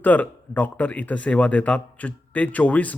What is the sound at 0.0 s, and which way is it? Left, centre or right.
A man's voice, left.